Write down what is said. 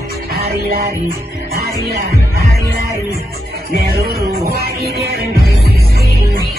Ari lari, ari lari, ari lari. Neruru.